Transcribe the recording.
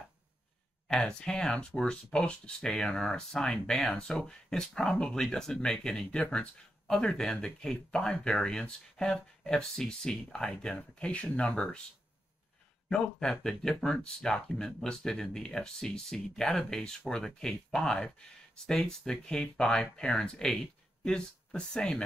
As hams, we're supposed to stay on our assigned band, so it probably doesn't make any difference other than the K5 variants have FCC identification numbers. Note that the difference document listed in the FCC database for the K5 states the K5 parens 8 is the same